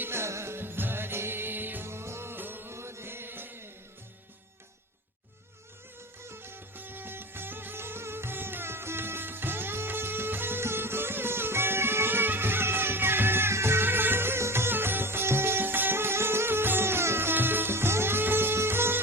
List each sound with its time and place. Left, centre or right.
0.0 s music: right
2.7 s chant: right
6.2 s music: right